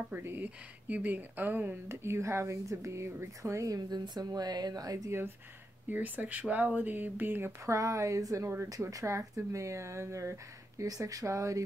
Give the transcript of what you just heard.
Property, you being owned, you having to be reclaimed in some way, and the idea of your sexuality being a prize in order to attract a man, or your sexuality.